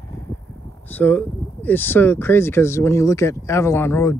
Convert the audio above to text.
So it's so crazy because when you look at Avalon Road,